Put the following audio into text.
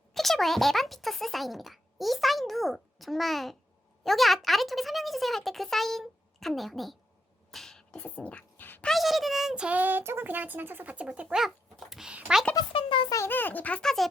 퀵실버의 에반 피터스 사인입니다. 이 사인도 정말 여기 아래쪽에 서명해주세요 할 때 그 사인 같네요. 네. 그랬었습니다. 타이 셰리든은 제 쪽은 그냥 지나쳐서 받지 못했고요. 마이클 패스벤더 사인은 이 바스타즈의